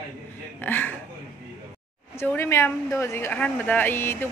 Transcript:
ꯌꯧꯔꯦ ꯃꯌꯥꯝ꯫ ꯑꯗꯣ ꯍꯧꯖꯤꯛ ꯑꯍꯥꯟꯕꯗ ꯑꯩ ꯑꯗꯨ꯫